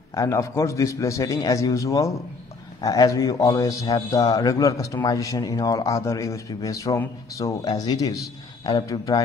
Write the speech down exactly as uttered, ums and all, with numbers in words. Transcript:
And of course display setting as usual, as we always have the regular customization in all other A O S P based ROM, so as it is. Adaptive brightness.